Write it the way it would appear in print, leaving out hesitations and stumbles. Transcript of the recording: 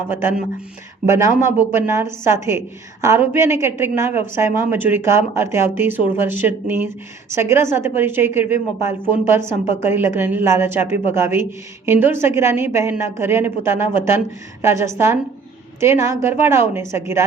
વતનમાં બનાવમાં ભોગ બનનાર સાથે આરોપી અને કેટરિંગના વ્યવસાયમાં મજૂરી કામ અર્થે આવતી 16 વર્ષની સગીરા સાથે પરિચય કેળવી મોબાઈલ ફોન પર સંપર્ક કરી લગ્નની લાલચ આપી ભગાવી ઇન્દોર સગીરાની બહેનના ઘરે અને પોતાના વતન રાજસ્થાન તેના ઘરવાળાઓને સગીરા.